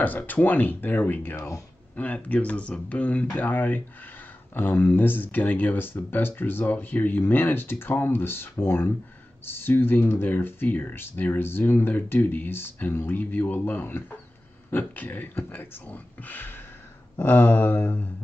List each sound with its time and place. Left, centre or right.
0.0 s speech: left